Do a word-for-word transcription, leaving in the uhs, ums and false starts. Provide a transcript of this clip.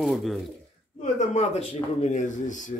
Голуби. Ну, это маточник у меня здесь.